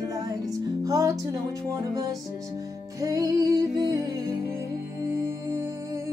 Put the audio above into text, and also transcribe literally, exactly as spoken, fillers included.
Light. It's hard to know which one of us is caving.